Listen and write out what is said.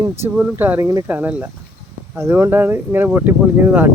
Inch പോലും ടാറിങ്ങിന് കനല്ല. അതുകൊണ്ടാണ് ഇങ്ങനെ പൊട്ടിപ്പൊളിഞ്ഞത്.